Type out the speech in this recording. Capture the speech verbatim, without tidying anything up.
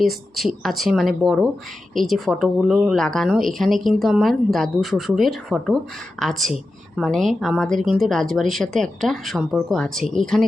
আছে, মানে বড়। এই যে ফটোগুলো লাগানো, এখানে কিন্তু আমার দাদু শ্বশুরের ফটো আছে। মানে আমাদের কিন্তু রাজবাড়ির সাথে একটা সম্পর্ক আছে এখানে।